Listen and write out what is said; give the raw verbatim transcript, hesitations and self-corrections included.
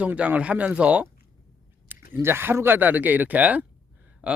성장을 하면서 이제 하루가 다르게 이렇게.